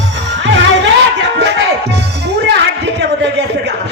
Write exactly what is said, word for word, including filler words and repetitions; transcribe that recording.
হায় হায় রে, গেছে রে। পুরো হাড্ডিটা বোধহয় গেছে গা।